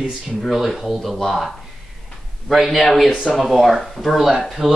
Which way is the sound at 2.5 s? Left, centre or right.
Centre.